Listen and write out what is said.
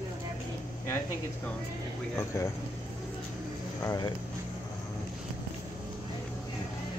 Yeah, I think it's gone. If we have Okay. All right.